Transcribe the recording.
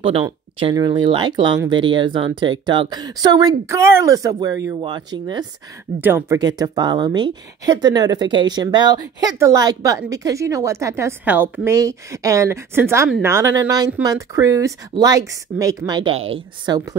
People don't generally like long videos on TikTok. So regardless of where you're watching this, don't forget to follow me, hit the notification bell, hit the like button, because you know what? That does help me. And since I'm not on a 9th month cruise, likes make my day. So please.